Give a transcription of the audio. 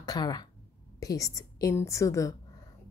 Akara paste into the